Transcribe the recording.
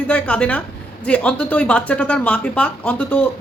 হৃদয় কাঁদে না যে অন্তত ওই বাচ্চাটা তার মাকে পাক, অন্তত।